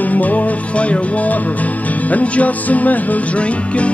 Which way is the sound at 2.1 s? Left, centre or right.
Left.